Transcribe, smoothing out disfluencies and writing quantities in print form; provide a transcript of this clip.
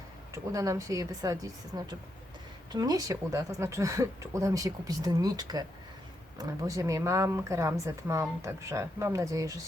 Czy uda nam się je wysadzić, to znaczy, czy mnie się uda, to znaczy, czy uda mi się kupić doniczkę, bo ziemię mam, keramzyt mam, także mam nadzieję, że się